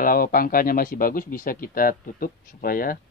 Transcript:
Kalau pangkalnya masih bagus bisa kita tutup supaya